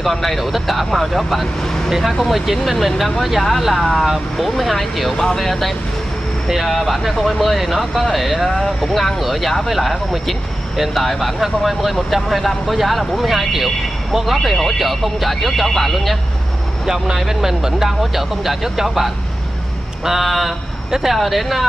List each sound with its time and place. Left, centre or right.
0.0 s speech: centre
16.8 s speech: centre